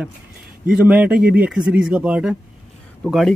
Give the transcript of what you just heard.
ये जो मैट है ये भी एक्सेसरीज का पार्ट है। तो गाड़ी।